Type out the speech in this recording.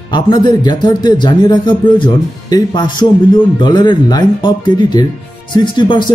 আপনাদের জ্ঞাতার্থে জানিয়ে রাখা প্রয়োজন, এই $500 মিলিয়ন লাইন of ক্রেডিটের 60%